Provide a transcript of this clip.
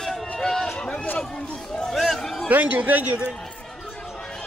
Thank you, thank you, thank you.